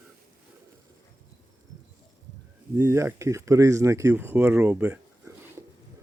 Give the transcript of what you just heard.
Ніяких признаків хвороби.